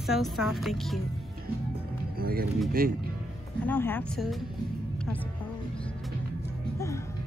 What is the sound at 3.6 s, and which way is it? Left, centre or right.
Speech, centre.